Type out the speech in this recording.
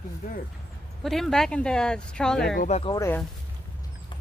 Dirt. Put him back in the stroller. Go back over there.